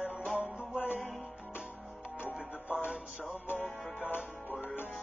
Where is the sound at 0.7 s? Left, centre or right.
Left.